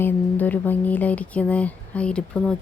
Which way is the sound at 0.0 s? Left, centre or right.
Centre.